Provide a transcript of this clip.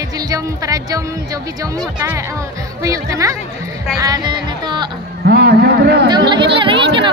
ᱡᱤᱞ ᱡᱚᱢ, ᱯᱨᱟᱭᱤᱡᱽ ᱡᱚᱢ, ᱡᱚ ᱵᱷᱤ ᱡᱚᱢ ᱦᱳᱛᱟ ᱦᱮ, ᱦᱩᱭᱩᱜ ᱠᱟᱱᱟ᱾ ᱟᱨ ᱱᱤᱛᱚᱜ ᱡᱚᱢ ᱞᱟᱹᱜᱤᱫ ᱞᱮ ᱨᱮᱸᱜᱮᱡ ᱠᱟᱱᱟ᱾